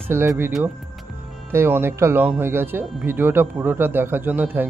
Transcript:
সেলের ভিডিও, তাই অনেকটা লং হয়ে গেছে। ভিডিওটা পুরোটা দেখার জন্য thank.